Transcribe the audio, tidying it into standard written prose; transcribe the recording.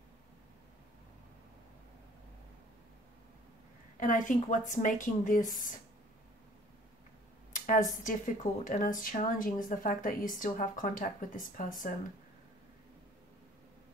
And I think what's making this as difficult and as challenging is the fact that you still have contact with this person.